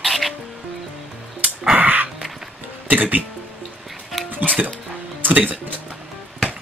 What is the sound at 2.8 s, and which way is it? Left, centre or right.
Speech, right.